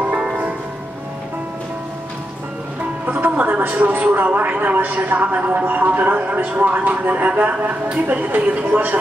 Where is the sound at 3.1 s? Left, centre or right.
Right.